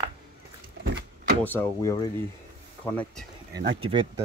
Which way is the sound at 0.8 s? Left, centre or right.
Right.